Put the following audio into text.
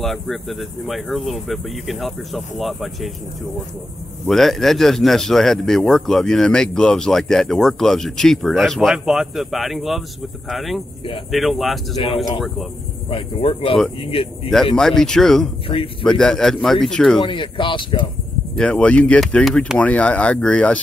Grip that it might hurt a little bit, but you can help yourself a lot by changing it to a work glove. Well, that doesn't necessarily have to be a work glove. You know, they make gloves like that. The work gloves are cheaper. That's why I've bought the batting gloves with the padding. Yeah. They don't last as long as a work glove. Right, the work glove, you can get. That might be true. But that might be true. 20 at Costco. Yeah, well, you can get 3 for 20. I agree. I